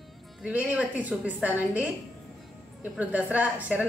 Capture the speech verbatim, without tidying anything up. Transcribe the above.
త్రివేణి వత్తి చూపిస్తానండి. ఇప్పుడు దసరా శరణ.